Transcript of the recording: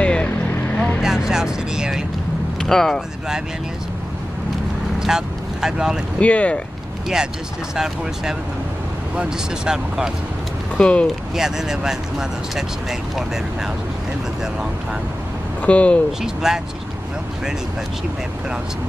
At? Oh, down South City area. Oh. Where the drive-in is. South Hydraulic. Yeah. Yeah, just this side of 47th. Well, just this side of MacArthur. Cool. Yeah, they live right in one of those Section 8 4-bedroom houses. They lived there a long time. Cool. She's black. She's real pretty, but she may have put on some